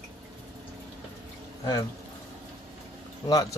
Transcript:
Like to